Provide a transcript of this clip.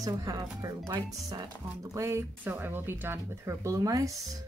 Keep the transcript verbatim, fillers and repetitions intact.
Also have her white set on the way, so I will be done with her Bloomice.